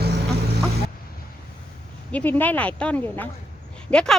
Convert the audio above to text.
อ่ะอ่ะ ยายพินได้หลายต้นอยู่นะ เดี๋ยวขอ